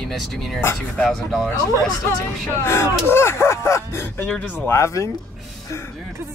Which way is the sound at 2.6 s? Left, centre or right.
Left.